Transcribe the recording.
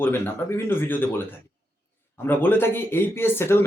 করবেন না। আমরা বিভিন্ন ভিডিওতে বলে থাকি, আমরা বলে থাকি এইপিএস সেটেলমেন্ট।